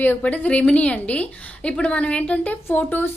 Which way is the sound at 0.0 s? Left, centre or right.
Left.